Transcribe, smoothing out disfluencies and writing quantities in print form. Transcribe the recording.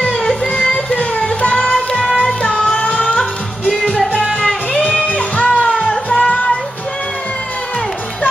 狮子三跟斗，预备备，1、2、3、4。